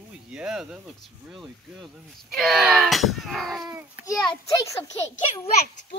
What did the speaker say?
Oh yeah, that looks really good. Let me see. Yeah, take some cake. Get wrecked, boy.